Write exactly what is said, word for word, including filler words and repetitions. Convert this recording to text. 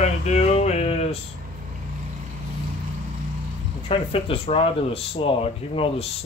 Trying to do is I'm trying to fit this rod to the slug, even though the